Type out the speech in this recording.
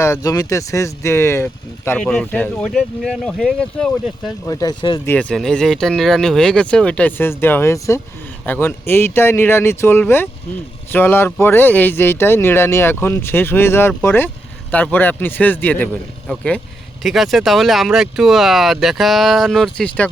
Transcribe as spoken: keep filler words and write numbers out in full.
জমিতে সেচ দিয়ে তারপর উঠে এইটা সেচ- আসবে। ওইটা নিড়ানো হয়ে গেছে, ওইটা সেচ। ওইটাই সেচ দিয়েছেন। এই যে এটা নিড়ানি হয়ে গেছে, ওইটাই সেচ দেওয়া হয়েছে। এখন এইটাই নিড়ানি চলবে। হুম। চলার পরে এই যে এইটাই নিড়ানি এখন শেষ হয়ে যাওয়ার পরে তারপরে আপনি সেচ দিয়ে দেবেন। ওকে, ঠিক আছে, তাহলে আমরা একটু আহ, দেখানোর চেষ্টা।